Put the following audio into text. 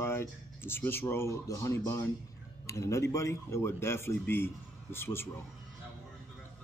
The Swiss roll, the honey bun, and the Nutty Buddy, it would definitely be the Swiss roll.